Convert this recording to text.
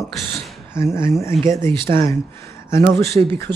And get these down. And obviously because